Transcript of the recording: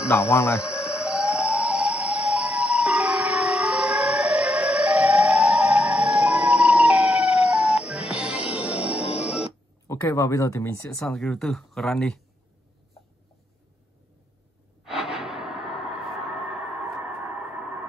Đảo hoang này. Ok, và bây giờ thì mình sẽ sang cái thứ tư, Granny.